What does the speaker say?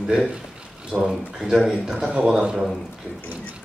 우선 굉장히 딱딱하거나 그런 게 좀.